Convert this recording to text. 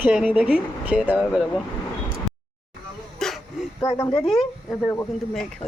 খেয়ে নিই দেখি, খেয়ে তারপর বেরোবো। তো একদম রেডি, বেরোবো, কিন্তু মেঘ।